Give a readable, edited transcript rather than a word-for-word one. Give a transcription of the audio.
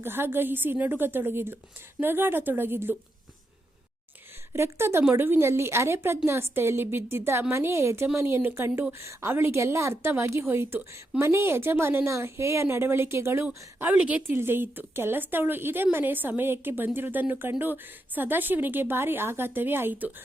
ಗಹಗಹಿಸಿ ನಡುಗತೊಡಗಿದ್ಲು, ನಗಾಡತೊಡಗಿದ್ಲು. ರಕ್ತದ ಮಡುವಿನಲ್ಲಿ ಅರೆಪ್ರಜ್ಞಾವಸ್ಥೆಯಲ್ಲಿ ಬಿದ್ದಿದ್ದ ಮನೆಯ ಯಜಮಾನಿಯನ್ನು ಕಂಡು ಅವಳಿಗೆಲ್ಲ ಅರ್ಥವಾಗಿ ಹೋಯಿತು. ಮನೆಯ ಯಜಮಾನನ ಹೇಯ ನಡವಳಿಕೆಗಳು ಅವಳಿಗೆ ತಿಳಿದೇ ಇತ್ತು. ಕೆಲಸದವಳು ಇದೇ ಮನೆಯ ಸಮಯಕ್ಕೆ ಬಂದಿರುವುದನ್ನು ಕಂಡು ಸದಾಶಿವನಿಗೆ ಭಾರಿ ಆಘಾತವೇ ಆಯಿತು.